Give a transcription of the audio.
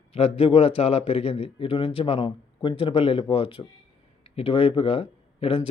రద్దీ కూడా చాలా పెరిగింది. ఇటు నుంచి మనం కుంచనపల్లి వెళ్ళిపోవచ్చు. ఇటువైపుగా ఎడం.